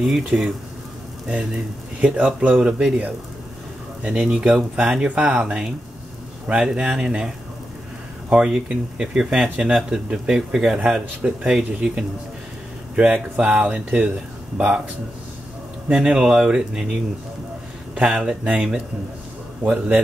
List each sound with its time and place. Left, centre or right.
0.0 s speech: centre
2.0 s speech: right
4.2 s speech: centre
8.3 s speech: right
15.9 s speech: centre